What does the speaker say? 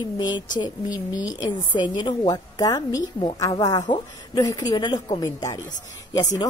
Meche, Mimi, enséñenos, o acá mismo abajo nos escriben en los comentarios. Y así nos